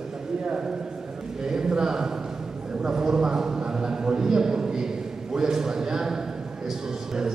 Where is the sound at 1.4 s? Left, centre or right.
Centre.